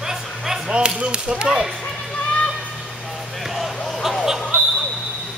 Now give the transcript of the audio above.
Come on, Blue, step up.